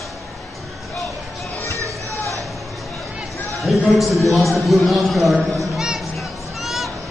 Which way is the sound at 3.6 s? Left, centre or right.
Centre.